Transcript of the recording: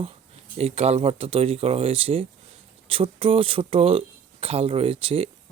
এই কালভার্টটা তৈরি করা হয়েছে। ছোট্ট ছোট খাল রয়েছে।